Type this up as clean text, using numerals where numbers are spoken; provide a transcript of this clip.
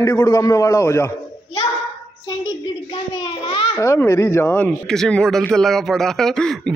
गुड़गामे वाला हो जा। अरे मेरी जान, किसी मॉडल से लगा पड़ा।